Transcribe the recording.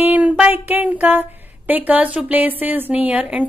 Bike and car take us to places near and